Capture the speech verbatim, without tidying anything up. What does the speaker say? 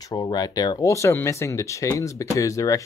Right there. Also missing the chains because they're actually